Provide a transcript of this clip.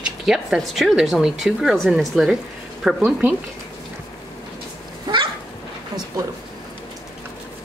Yep, that's true. There's only two girls in this litter, purple and pink. It's blue.